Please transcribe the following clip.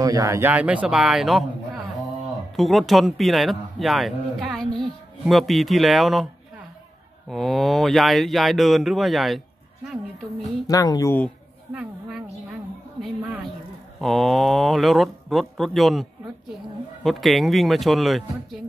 ยายไม่สบายเนาะ ถูกรถชนปีไหนนะยาย ปีกายนี้ เมื่อปีที่แล้วเนาะ ค่ะ อ๋อยายเดินหรือว่ายาย นั่งอยู่ตรงนี้ นั่งอยู่ นั่งในมาอยู่ อ๋อแล้วรถยนต์ รถเก๋ง รถเก๋งวิ่งมาชนเลย รถเก๋ง